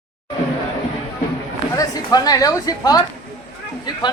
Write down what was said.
અરે શ્રીફળ નહીં લેવું? શ્રીફળ, શ્રીફળ.